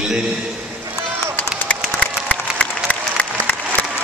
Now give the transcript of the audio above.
Lin.